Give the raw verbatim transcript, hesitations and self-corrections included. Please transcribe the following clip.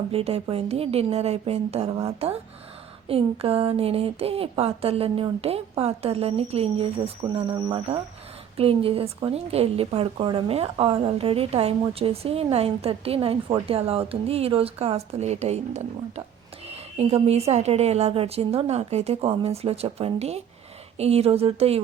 Complete అయిపోయింది. Dinner అయిపోయిన తర్వాత ఇంకా నేనైతే పాత్రలన్నీ ఉంటే పాత్రలన్నీ క్లీన్ చేసేసుకున్నాను అనమాట. క్లీన్ చేసేసుకొని ఇంక వెళ్ళి పడుకోవడమే. ఆల్రెడీ టైం వచ్చేసి nine thirty nine forty అలా అవుతుంది. ఈరోజు కాస్త లేట్ అయ్యిందనమాట. ఇంకా మీ సాటర్డే ఎలా గడిచిందో నాకైతే కామెంట్స్లో చెప్పండి. ఈ రోజుతో ఈ.